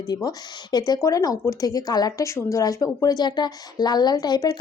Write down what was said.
দিব। এতে করে না উপর থেকে কালারটা সুন্দর আসবে। উপরে যে একটা লাল লাল টাইপের।